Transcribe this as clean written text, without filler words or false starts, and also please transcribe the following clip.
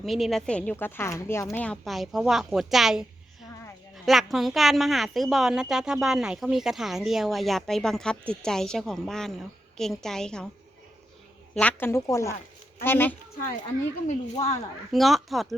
มีนิลเสนอยู่กระถางเดียวไม่เอาไป เพราะว่าหัวใจ ใช่ หลักของการมาหาซื้อบอลนะจ๊ะถ้าบ้านไหนเขามีกระถางเดียวอะอย่าไปบังคับจิตใจเจ้าของบ้านเขาเกรงใจเขารักกันทุกคนแหละ ใช่ไหม ใช่ อันนี้ก็ไม่รู้ว่าอะไร เงาะถอด